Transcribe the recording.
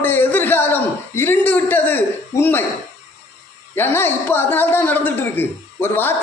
எதிர்காலம் இருண்டு விட்டது உண்மை. ஏன்னா இப்போ அதனால தான் நடந்துட்டு இருக்கு. ஒரு வார்த்தை.